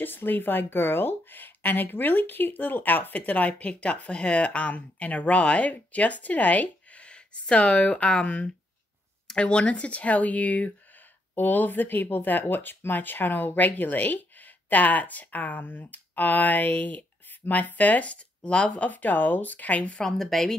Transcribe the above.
Levi girl and a really cute little outfit that I picked up for her and arrived just today. So I wanted to tell you, all of the people that watch my channel regularly, that my first love of dolls came from the baby.